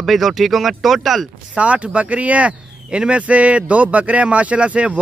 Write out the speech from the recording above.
भाई तो ठीक होंगे। टोटल 60 बकरी हैं, इनमें से 2 बकरे हैं माशाल्लाह से।